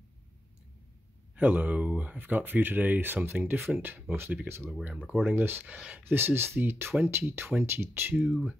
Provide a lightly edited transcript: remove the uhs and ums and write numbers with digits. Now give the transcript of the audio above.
Hello, I've got for you today something different, mostly because of the way I'm recording this. This is the 2022.